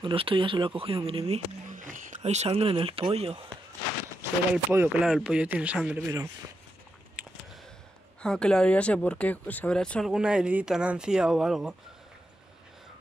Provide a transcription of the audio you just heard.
Bueno, esto ya se lo ha cogido Mirimi. Hay sangre en el pollo. Era el pollo, claro, el pollo tiene sangre, pero... Ah, claro, ya sé por qué. Se habrá hecho alguna heridita Nancy o algo.